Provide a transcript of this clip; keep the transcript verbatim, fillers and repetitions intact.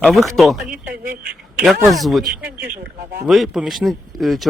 А ви хто? Полиция здесь. Я Як вас звуть? Помощник дежурного. Ви помічник е,